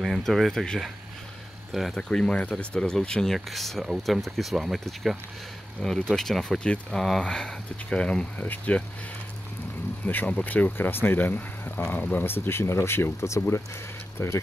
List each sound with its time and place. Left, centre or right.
0.0 s speech: centre
2.0 s speech: centre
10.0 s speech: left